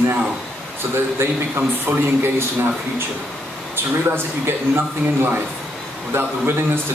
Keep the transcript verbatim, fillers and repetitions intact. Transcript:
Now, so that they become fully engaged in our future. To realize that you get nothing in life without the willingness to